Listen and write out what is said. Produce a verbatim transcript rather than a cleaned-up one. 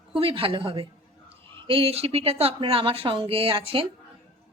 খুবই ভালো হবে। এই রেসিপিটা তো আপনারা আমার সঙ্গে আছেন।